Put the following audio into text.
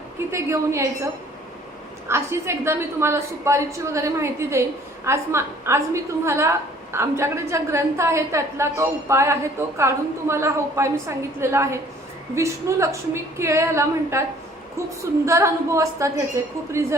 की ते घेऊन यायचं. अशीच एकदा मी तुम्हाला सुपारीची वगैरे माहिती देईन. आज मी तुम्हाला आमच्याकडे ज्या ग्रंथ आहे त्यातला तो उपाय आहे तो काढून तुम्हाला हा उपाय मी सांगितलेला आहे. विष्णू लक्ष्मी केळ याला म्हणतात. खूप सुंदर अनुभव असतात ह्याचे, खूप रिझल्ट.